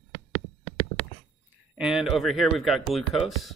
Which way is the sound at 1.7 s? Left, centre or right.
Centre.